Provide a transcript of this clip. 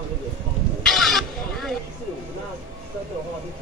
这个长度145，那深的话是。